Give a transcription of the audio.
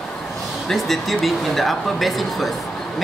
Place the tubing in the upper basin first.